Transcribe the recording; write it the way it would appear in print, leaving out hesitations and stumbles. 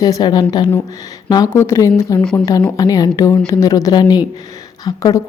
చేశాడంటాను, నా కూతురు ఎందుకు అనుకుంటాను అని అంటూ ఉంటుంది రుద్రాణి. అక్కడ.